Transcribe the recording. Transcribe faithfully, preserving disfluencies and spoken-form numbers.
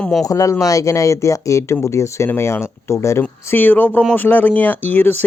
മോഹൻലാൽ നായകനായി എത്തിയ ഏറ്റവും പുതിയ സിനിമയാണ് തുടരും. സീറോ പ്രൊമോഷനിൽ ഇറങ്ങിയ ഈ ഒരു.